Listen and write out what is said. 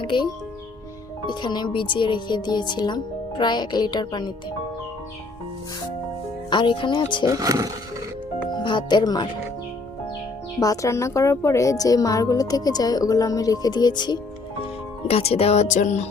আগেই এখানে ভিজিয়ে রেখে দিয়েছিলাম প্রায় 1 লিটার পানিতে। আর এখানে আছে ভাতের মাড়। ভাত রান্না করার পরে যে মাড়গুলো থেকে যায় ওগুলো আমি রেখে দিয়েছি গাছে দেওয়ার জন্য।